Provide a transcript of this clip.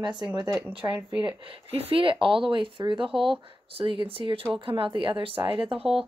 Messing with it and try and feed it. If you feed it all the way through the hole so you can see your tool come out the other side of the hole,